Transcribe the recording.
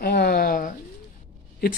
It's